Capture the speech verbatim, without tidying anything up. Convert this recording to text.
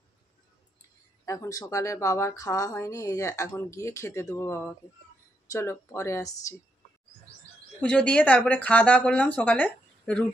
এখন সকালে বাবার খাওয়া হয়নি, এই যে এখন গিয়ে খেতে দেবো বাবাকে। চলো পরে আসছি। পুজো দিয়ে তারপরে খাওয়া দাওয়া করলাম সকালে রুটি।